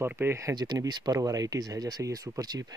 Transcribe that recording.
तौर पे जितनी भी स्पर वैरायटीज़ है, जैसे ये सुपर चीप।